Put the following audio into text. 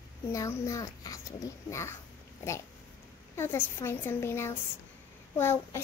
No, not Ashley. No. Okay. I'll just find something else. Well, I